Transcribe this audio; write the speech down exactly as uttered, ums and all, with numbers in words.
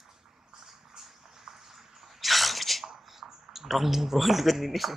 រងរយលឿននេះ។